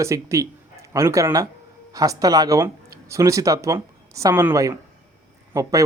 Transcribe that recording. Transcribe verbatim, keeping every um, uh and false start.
శక్తి అనుకరణ, హస్తలాఘవం, సునిశితత్వం, సమన్వయం. ముప్పై.